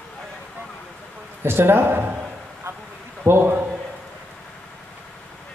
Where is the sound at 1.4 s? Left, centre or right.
Right.